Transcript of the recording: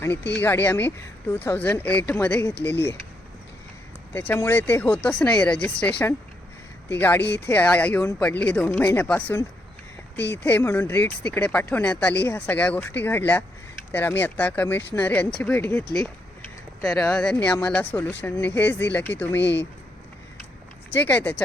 आणि ती गाडी आम्ही 2008मध्ये घेतलेली आहे. त्याच्यामुळे ते होतच नाही रजिस्ट्रेशन. ती गाडी इथे येऊन पडली 2 महिन्यापासून ती इथे, म्हणून रिट्स तिकडे पाठवण्यात आली. ह्या सगळ्या गोष्टी घडल्या. तर आम्ही आता कमिशनर यांची भेट घेतली, तर त्यांनी आम्हाला सोल्युशन हेच दिलं की तुम्ही जे काय त्याच्या.